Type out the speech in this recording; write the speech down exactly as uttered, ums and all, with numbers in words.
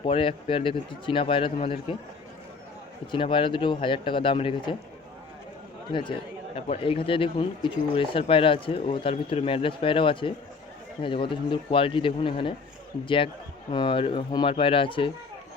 পরে এক পেয়ার দেখেছি চীনা পায়রা তোমাদেরকে। চীনা পায়রা দুটো হাজার টাকা দাম রেখেছে, ঠিক আছে। তারপর এই খাঁচায় দেখুন কিছু রেসার পায়রা আছে ও তার ভিতরে ম্যাড্রাস পায়রাও আছে, ঠিক আছে। কত সুন্দর কোয়ালিটি দেখুন এখানে। জ্যাক হোমার পায়রা আছে।